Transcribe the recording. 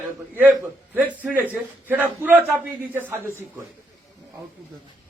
Flakes ছিঁড়েছে, সেটা পুরো চাপিয়ে দিয়েছে সাজসিক করে।